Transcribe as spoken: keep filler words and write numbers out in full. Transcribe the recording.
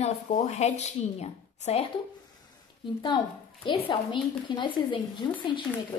Ela ficou retinha, certo? Então, esse aumento que nós fizemos de um centímetro.